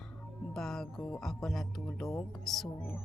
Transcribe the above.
Bago ako natulog. So,